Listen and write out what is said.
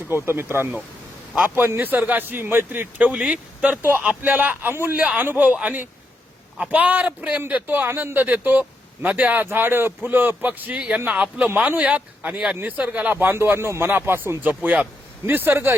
शिकवतं मित्रांनो. आपण निसर्गाशी मैत्री ठेवली तर तो आपल्याला अमूल्य अनुभव आणि अपार प्रेम देतो, आनंद देतो. नद्या, झाडं, फुलं, पक्षी यांना आपलं मानूयात आणि या निसर्गाला बांधवांनो मनापासून जपूयात. निसर्ग.